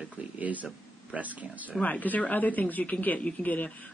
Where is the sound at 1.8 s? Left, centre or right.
Left.